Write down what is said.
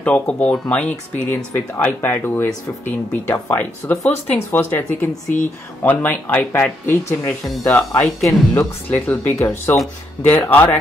Talk about my experience with iPadOS 15 Beta 5. So the first things first, as you can see on my iPad 8th generation, the icon looks little bigger. So there are